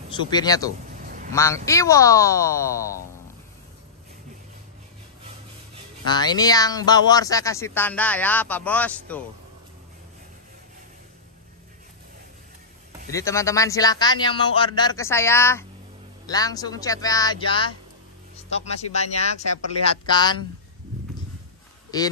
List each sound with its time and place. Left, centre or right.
0.3 s speech: centre
1.0 s a sound: right
1.3 s speech: centre
6.0 s speech: centre
13.1 s speech: centre